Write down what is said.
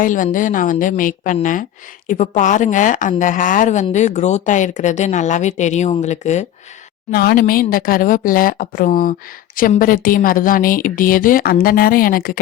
Oil வந்து நான் வந்து மேக் பண்ணேன். இப்போ பாருங்க, அந்த ஹேர் வந்து க்ரோத் ஆகிருக்கிறது நல்லாவே தெரியும் உங்களுக்கு. நானுமே இந்த கருவேப்பிலை, அப்புறம் செம்பருத்தி, மருதாணி இப்படி எது அந்த நேரம் எனக்கு.